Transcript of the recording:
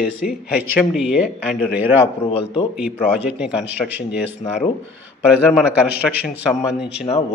చేసి HMDA and RERA అప్రూవల్తో ఈ ప్రాజెక్ట్ని కన్స్ట్రక్షన్ చేస్తున్నారు. ప్రజెంట్ మన కన్స్ట్రక్షన్కి సంబంధించిన.